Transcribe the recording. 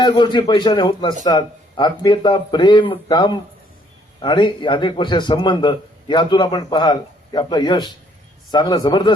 गोष्टी पैशाने होत नसतात. आत्मीयता, प्रेम, काम आणि अनेक वर्ष संबंध यातून आपण पाहाल की आपलं यश चांगलं जबरदस्त.